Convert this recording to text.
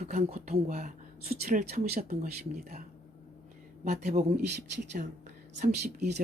극한 고통과 수치를 참으셨던 것입니다. 마태복음 27장 32절.